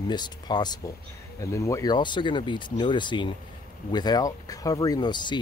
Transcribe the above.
mist possible. And then what you're also going to be noticing without covering those seeds.